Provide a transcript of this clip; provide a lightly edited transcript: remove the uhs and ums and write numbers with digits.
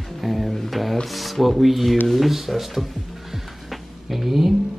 And that's what we use. That's the thingy.